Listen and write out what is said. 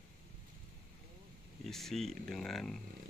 Isi dengan.